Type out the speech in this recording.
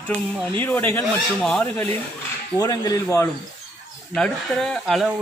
மற்றும் நீரோடைகள் மற்றும் ஆறுகளின் ஓரங்களில் வாழும் நடுத்தர அளவு.